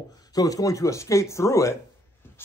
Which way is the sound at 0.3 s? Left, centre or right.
Left.